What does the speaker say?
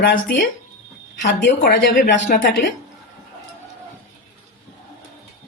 Brush দিয়ে, হাত দিয়েও করা যাবে ব্রাশ না থাকলে।